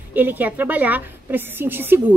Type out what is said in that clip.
Ele quer trabalhar para se sentir seguro.